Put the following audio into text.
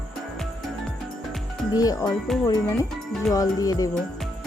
দিয়ে অল্প পরিমাণে জল দিয়ে দেব।